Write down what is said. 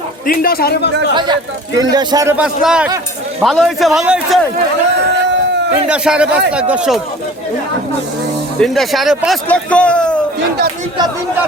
3টা 5.5। 3টা 5.5 লাখ। ভালো হয়েছে, ভালো হয়েছে। 3টা 5.5 লাখ দর্শক, 3টা 5.5 লক্ষ। তিনটা, তিনটা, তিনটা।